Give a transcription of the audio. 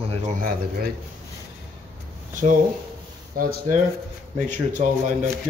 When I don't have it, right? So that's there. Make sure it's all lined up.